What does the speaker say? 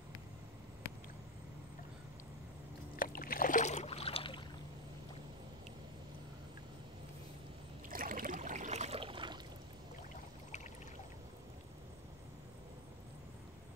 (no speech)